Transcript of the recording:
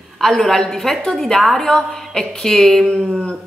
Allora, il difetto di Dario è che